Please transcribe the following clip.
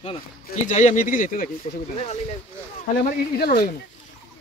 না, না, এই যাই, আমি এদিকে যাইতে থাকি, অসুবিধা নেই। খালি আমার এটা লড়াই না।